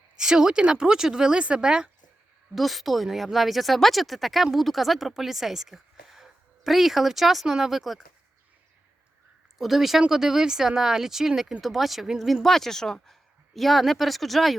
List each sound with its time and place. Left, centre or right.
0.2 s speech: centre
2.6 s speech: centre
9.6 s speech: centre